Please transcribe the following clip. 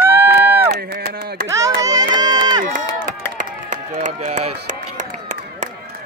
Hey, Hannah, good job, ladies. Good job, guys.